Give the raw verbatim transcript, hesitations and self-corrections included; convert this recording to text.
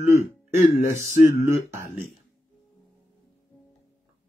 Et laissez-le aller.